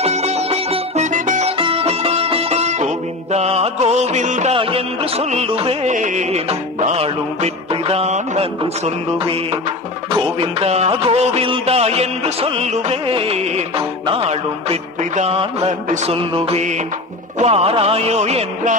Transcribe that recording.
கோவிந்தா கோவிந்தா என்று சொல்லுவேன், நாளும் வெற்றிதான் நன்றி சொல்லுவேன். கோவிந்தா கோவிந்தா என்று சொல்லுவேன், நாளும் வெற்றிதான் நன்றி சொல்லுவேன். வாராயோ என்றார்.